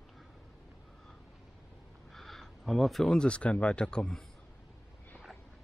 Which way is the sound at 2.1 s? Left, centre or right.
Centre.